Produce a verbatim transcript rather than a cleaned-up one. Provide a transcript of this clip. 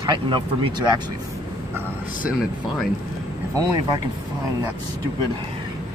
Tight enough for me to actually uh, sit in it fine. If only if I can find that stupid.